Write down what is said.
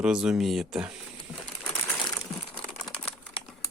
Розумієте.